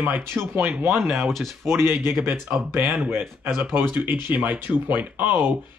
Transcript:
2.1 now, which is 48 gigabits of bandwidth, as opposed to HDMI 2.0,